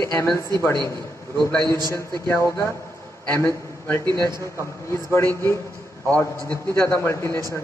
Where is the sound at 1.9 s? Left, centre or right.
Left.